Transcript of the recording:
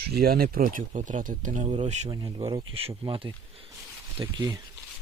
Я не проти потратити на вирощування 2 роки, щоб мати такі.